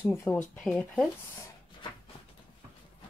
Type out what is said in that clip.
Some of those papers.